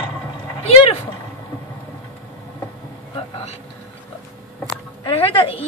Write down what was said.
Beautiful. And I heard that